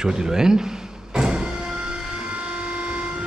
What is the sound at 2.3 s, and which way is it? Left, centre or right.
Train, right.